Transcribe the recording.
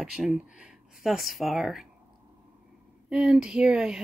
Thus far. And here I